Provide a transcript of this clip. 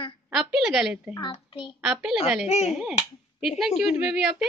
आप ही लगा लेते हैं, आप ही लगा लेते हैं। इतना क्यूट बेबी आप।